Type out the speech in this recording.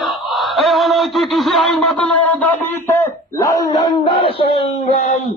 এই অনৈতিক কৃষি আইন বাতিলের দাবিতে লাল ঝান্ডার সংগ্রাম।